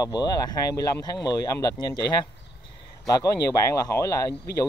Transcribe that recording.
Bữa là 25 tháng 10 âm lịch nha anh chị ha. Và có nhiều bạn là hỏi là ví dụ.